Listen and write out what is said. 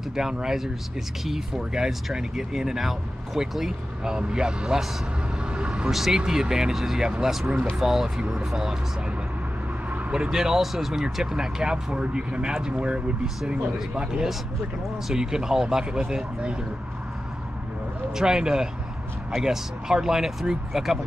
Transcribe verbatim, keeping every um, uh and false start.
Down risers is key for guys trying to get in and out quickly. Um, you have less, for safety advantages, you have less room to fall if you were to fall off the side of it. What it did also is when you're tipping that cab forward, you can imagine where it would be sitting where this bucket is. So you couldn't haul a bucket with it. You're either trying to, I guess, hardline it through a couple.